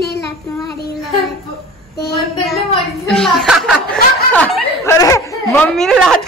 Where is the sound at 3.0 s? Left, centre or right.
Centre.